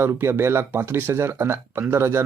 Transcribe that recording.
રૂપિયા 2,35,000 અને 15,000.